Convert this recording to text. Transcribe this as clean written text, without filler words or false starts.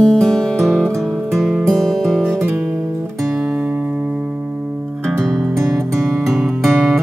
(no speech)